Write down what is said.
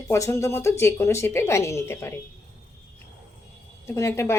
পছন্দ মতো যে কোনো শেপে বানিয়ে নিতে পারেন। দেখুন, একটা।